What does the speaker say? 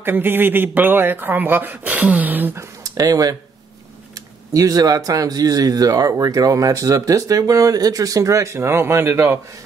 Fucking DVD Blu-ray combo. Anyway, usually a lot of times, usually the artwork, it all matches up. This, they went in an interesting direction. I don't mind it at all.